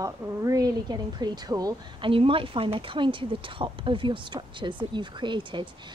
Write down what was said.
Really getting pretty tall, and you might find they're coming to the top of your structures that you've created.